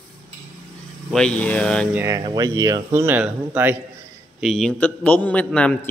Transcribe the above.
Quay về nhà, quay về hướng này là hướng Tây, thì diện tích 4,5 m.